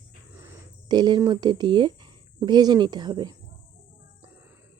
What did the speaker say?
তেলের মধ্যে দিয়ে ভেজে নিতে হবে।